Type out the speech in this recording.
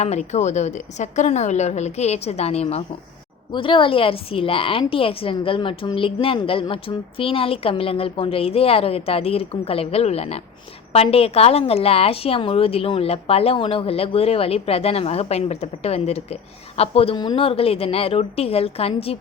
பராமரிக்க உதவுது. சர்க்கரை நோய் உள்ளவர்களுக்கு ஏற்ற தானியமாகும். குதிரைவாலி அரிசியில் ஆன்டி ஆக்சிடென்ட்கள் மற்றும் லிக்னன்கள் மற்றும் ஃபீனாலிக் அமிலங்கள் போன்ற இதய ஆரோக்கியத்தை அதிகரிக்கும் கலவைகள் உள்ளன. பண்டைய காலங்களில் ஆசியா முழுவதிலும் உள்ள பல உணவுகளில் குதிரைவாலி பிரதானமாக பயன்படுத்தப்பட்டு வந்திருக்கு. அப்போது முன்னோர்கள் இதனை ரொட்டிகள், கஞ்சி.